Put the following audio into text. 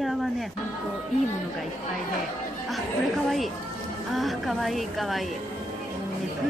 アはね、本当いいものがいっぱいで、あ、これかわいい。あー、かわいいかわいい。もうね、プ